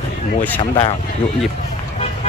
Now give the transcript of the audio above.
Mua sắm đào nhộn nhịp.